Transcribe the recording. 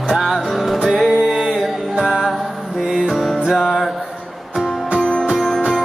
Night and day, night in the dark.